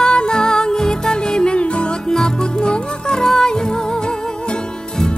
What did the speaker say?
Nangitalimeng mo't napudno nga karayo.